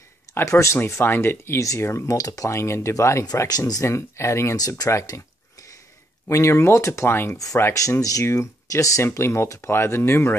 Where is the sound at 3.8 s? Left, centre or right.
Left.